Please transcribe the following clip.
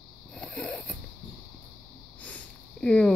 Ew.